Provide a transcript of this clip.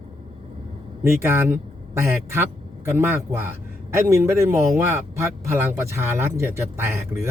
มีการแตกทัพกันมากกว่าแอดมินไม่ได้มองว่าพรรคพลังประชารัฐเนี่ยจะแตกหรือ